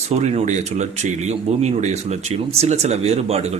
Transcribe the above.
சூரியனுடைய சுழற்சியிலையும் பூமியினுடைய சுழற்சியிலும் சில சில வேறுபாடுகள்.